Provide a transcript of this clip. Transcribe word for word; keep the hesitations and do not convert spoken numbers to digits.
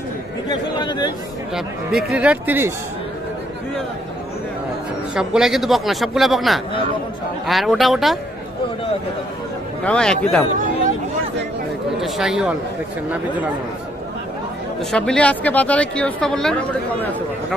এটা বিক্রি রেট তিরিশ। আচ্ছা, সবগুলাই কিন্তু বকনা, সবগুলা বকনা। আর ওটা ওটা ওটাও একই দাম। এটা শাহিওয়াল, দেখছেন নাভি ঝুলানো আছে। তো সব মিলিয়ে আজকে বাজারে কি অবস্থা বললেন?